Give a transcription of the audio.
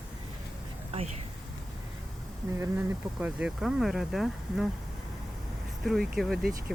Ай, наверное, не показує камера, да? Но струйки водички.